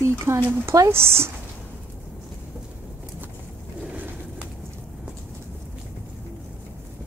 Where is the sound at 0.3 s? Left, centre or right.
Right.